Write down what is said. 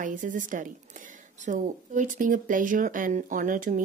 ISS study. So it's been a pleasure and honor to me.